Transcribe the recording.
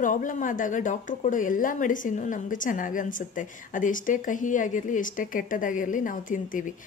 Problem ಆದಾಗ doctor ಕೊಡೋ ಎಲ್ಲ ಮೆಡಿಸಿನ್ನು ನಮ್ಗೆ ಚೆನ್ನಾಗಿ ಅನಿಸುತ್ತೆ. ಅದೆಷ್ಟೇ ಕಹಿಯಾಗಿರಲಿ, ಎಷ್ಟೇ ಕೆಟ್ಟದಾಗಿರಲಿ ನಾವು ತಿಂತೀವಿ.